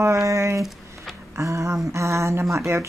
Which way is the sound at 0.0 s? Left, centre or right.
Right.